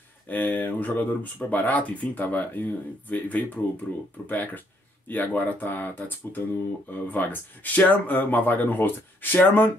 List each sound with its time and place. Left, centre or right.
0.3 s speech: left